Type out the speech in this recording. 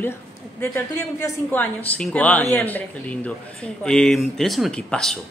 De Tertulia cumplió 5 años. 5 años, qué lindo. 5 años. Tenés un equipazo.